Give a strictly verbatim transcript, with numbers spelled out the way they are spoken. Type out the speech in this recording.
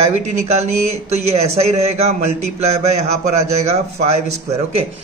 Gravity निकालनी है तो ये ऐसा ही रहेगा, मल्टीप्लाई बाय यहाँ पर आ जाएगा five square, okay.